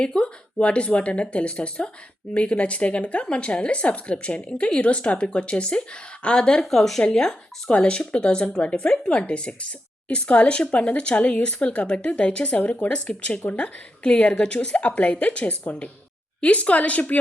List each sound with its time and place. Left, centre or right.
0.0 s speech: left
6.7 s speech: centre
7.7 s speech: left